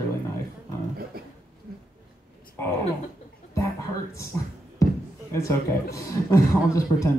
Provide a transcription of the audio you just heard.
Knife. Oh, that hurts. It's okay. I'll just pretend.